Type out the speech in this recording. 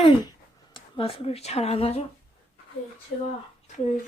마술을 잘 안 하죠? 네, 제가.